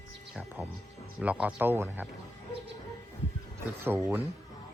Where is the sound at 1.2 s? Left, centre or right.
Centre.